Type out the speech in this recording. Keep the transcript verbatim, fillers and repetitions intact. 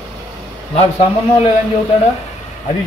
నాకు సంబంధం లేదని చెబుతాడా? అది.